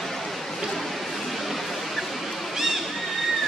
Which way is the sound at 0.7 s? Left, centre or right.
Centre.